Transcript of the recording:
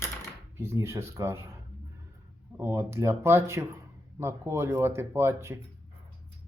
Пізніше скажу. От, для патчів наколювати патчі.